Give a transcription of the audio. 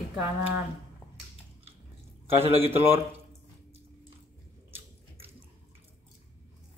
Ikanan. Kasih lagi telur.